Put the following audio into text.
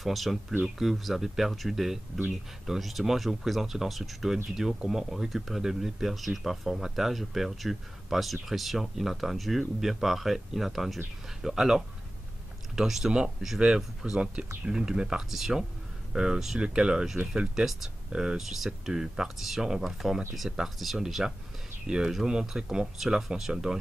Fonctionne plus, que vous avez perdu des données. Donc justement, je vous présente dans ce tutoriel vidéo comment on récupère des données perdues par formatage, perdues par suppression inattendue ou bien par arrêt inattendu. Donc justement, je vais vous présenter l'une de mes partitions sur laquelle je vais faire le test sur cette partition. On va formater cette partition déjà et je vais vous montrer comment cela fonctionne. Donc